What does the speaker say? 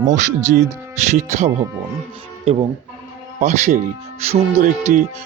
মসজিদ, শিক্ষা ভবন এবং পাশেই সুন্দর একটি